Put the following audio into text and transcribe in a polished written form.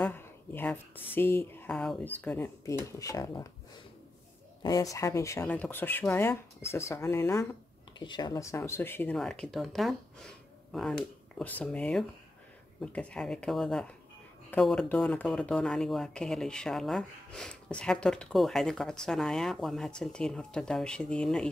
You have to see how it's gonna be, insha Allah. Haya asxaabi, insha Allah inta kusoo shubaya, isla soconaynaa insha Allah. Saan usoo shiidan waa arki doontaan oo aan u sameeyo. Marka asxaabi, ka wada ka war doona, ka war doona. Aniga waa ka helay insha Allah. Asxaabta, horta koo waxaa idinka codsanayaa, waa mahadsantihiin horta daawashadiina.